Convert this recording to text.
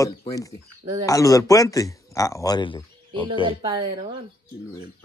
Del puente. Ah, lo del puente. Ah, órale. Y lo del paderón. Y lo del